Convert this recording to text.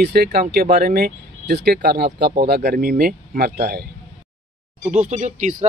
तीसरे काम के बारे में जिसके कारण आपका पौधा गर्मी में मरता है। तो दोस्तों जो तीसरा